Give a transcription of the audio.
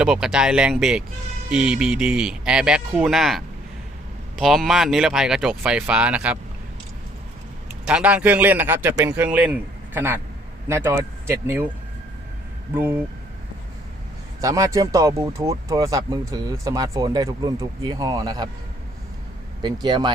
ระบบกระจายแรงเบรก EBD Airbag คู่หน้า พร้อมม่านนิรภัยกระจกไฟฟ้านะครับ ทางด้านเครื่องเล่นนะครับ จะเป็นเครื่องเล่นขนาดหน้าจอ 7 นิ้ว Blue สามารถเชื่อมต่อบลูทูธโทรศัพท์มือถือสมาร์ทโฟนได้ทุกรุ่นทุกยี่ห้อนะครับ เป็นเกียร์ใหม่